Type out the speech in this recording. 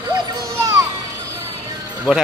What